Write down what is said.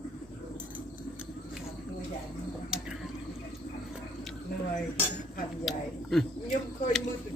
ตัวใหญ่ หน่วยพันใหญ่ ខ្ញុំឃើញមើល។